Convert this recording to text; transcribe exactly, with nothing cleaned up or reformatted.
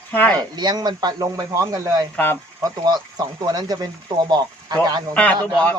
ใช่ เลี้ยงมันไปลงไปพร้อมกันเลย ครับ เพราะตัวสองตัวนั้นจะเป็นตัวบอกอาการของ อ่าตัวบอก